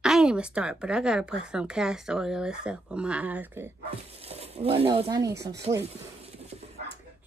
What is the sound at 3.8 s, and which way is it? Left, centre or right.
Speech, centre.